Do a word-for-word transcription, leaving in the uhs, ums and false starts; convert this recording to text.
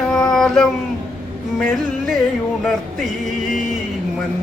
കാലം മെല്ലെയുണർത്തി.